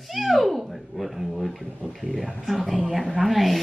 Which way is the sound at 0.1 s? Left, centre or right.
Centre.